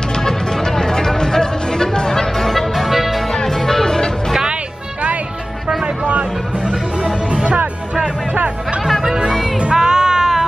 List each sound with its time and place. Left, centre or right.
0.2 s music: centre
2.4 s music: centre
2.7 s music: centre
3.4 s music: centre
6.0 s music: right
8.8 s music: centre
9.8 s music: right